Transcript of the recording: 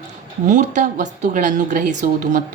ಮೂರ್ತ ವಸ್ತುಗಳನ್ನು ಗ್ರಹಿಸುವುದು ಮತ್ತು.